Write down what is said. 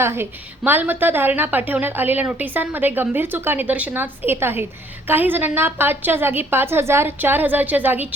आहे. मालमत्ता धारणा पाठवण्यात आलेल्या नोटिसांमध्ये गंभीर चुका निदर्शनास येत आहेत. काही जणांना 5च्या जागी 5,000, 4,000च्या जागी.